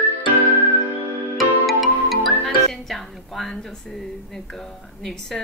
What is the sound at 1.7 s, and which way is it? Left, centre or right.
Music, centre.